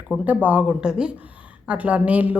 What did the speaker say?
పెట్టుకుంటే బాగుంటుంది. అట్లా నీళ్ళు.